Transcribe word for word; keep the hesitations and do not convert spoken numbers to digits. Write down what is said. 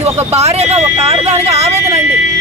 ఒక భార్యగా, ఒక ఆడదానిగా ఆవేదన అండి.